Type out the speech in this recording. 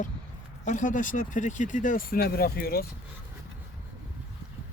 Arkadaşlar, pirikiti de üstüne bırakıyoruz.